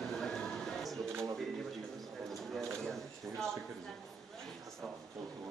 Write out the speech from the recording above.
Çekeriz.